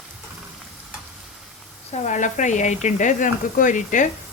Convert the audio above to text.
സവാള ഫ്രൈ ആയിട്ടുണ്ട്. ഇത് നമുക്ക് കോരിയിട്ട്